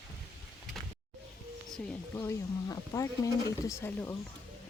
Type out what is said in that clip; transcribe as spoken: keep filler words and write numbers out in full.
So yan po yung mga apartment dito sa loob.